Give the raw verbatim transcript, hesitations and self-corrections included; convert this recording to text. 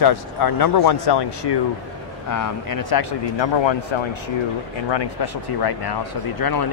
Our, our number one selling shoe, um, and it's actually the number one selling shoe in running specialty right now. So the Adrenaline.